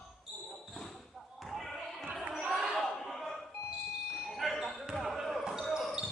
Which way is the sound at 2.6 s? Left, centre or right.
Centre.